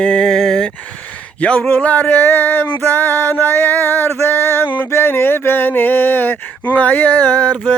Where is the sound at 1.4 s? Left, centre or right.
Left.